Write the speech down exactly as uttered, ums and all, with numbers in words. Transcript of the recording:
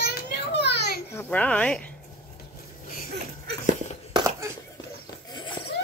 New one. All right.